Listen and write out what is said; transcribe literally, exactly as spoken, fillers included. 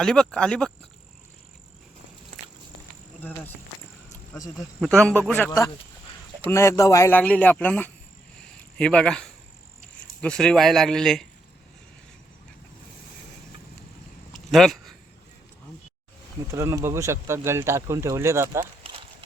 आली बघ, आली बघ. धर असे असे धर. मित्रांनो, बघू शकता, पुन्हा एकदा वाय लागलेली आहे आपल्याला. ही बघा, दुसरी वाय लागलेली आहे. धर. मित्रांनो, बघू शकता, गल टाकून ठेवलेत आता.